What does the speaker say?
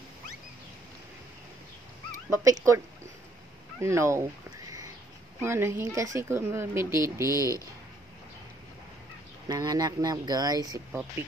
Papikot. No. Ano, kasi ko didi. Nanganak na guys si Papi.